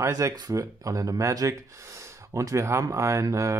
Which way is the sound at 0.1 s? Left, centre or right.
Right.